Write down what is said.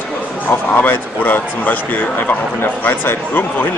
auf Arbeit oder zum Beispiel einfach auch in der Freizeit irgendwo hin.